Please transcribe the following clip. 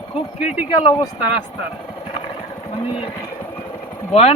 খুব ক্রিটিক্যাল অবস্থা রাস্তার, মানে ভয়ানক।